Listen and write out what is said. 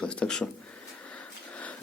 Так що.